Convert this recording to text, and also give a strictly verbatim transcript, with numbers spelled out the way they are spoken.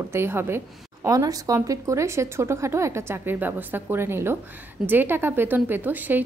করতেই হবে। Honours complete করে সে ছোটোখাটো একটা চাকরির ব্যবস্থা করে নিল। যে টাকা বেতন পেত সেই